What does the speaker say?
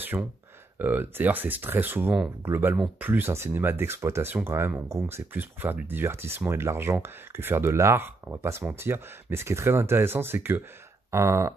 D'ailleurs, c'est très souvent, globalement, plus un cinéma d'exploitation quand même. Hong Kong, c'est plus pour faire du divertissement et de l'argent que faire de l'art, on va pas se mentir. Mais ce qui est très intéressant, c'est que un,